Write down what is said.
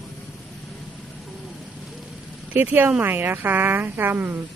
ที่เที่ยวใหม่นะคะถ้ำ